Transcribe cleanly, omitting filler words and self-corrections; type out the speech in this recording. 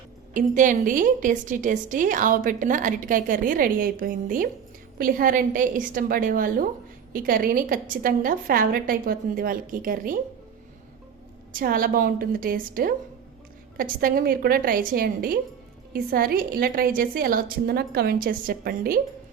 ఇంతే అండి, tasty tasty ఆవపెట్టిన అరటికాయ కర్రీ రెడీ అయిపోయింది. పులిహోర అంటే ఇష్టం పడే వాళ్ళు ఈ కర్రీని ఖచ్చితంగా ఫేవరెట్ అయిపోతుంది వాళ్ళకి. ఈ కర్రీ చాలా బాగుంటుంది టేస్ట్. ఖచ్చితంగా మీరు కూడా ట్రై చేయండి. ఈసారి ఇలా ట్రై చేసి ఎలా వచ్చిందో నాకు కమెంట్ చేసి చెప్పండి.